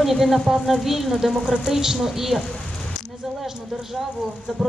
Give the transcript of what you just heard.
Він напав на вільну, демократичну і незалежну державу.